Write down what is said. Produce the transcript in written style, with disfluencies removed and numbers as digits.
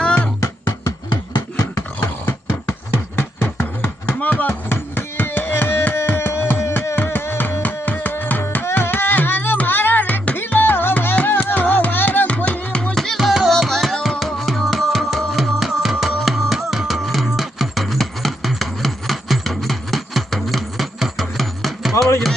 મારા.